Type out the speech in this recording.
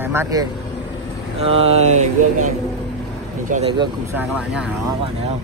Mát ghê. Gương này mình cho thấy gương cùng xa các bạn nhá. Đó các bạn thấy không?